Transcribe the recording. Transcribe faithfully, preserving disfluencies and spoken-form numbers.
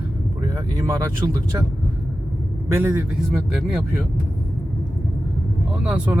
Buraya imar açıldıkça belediye de hizmetlerini yapıyor. Ondan sonra.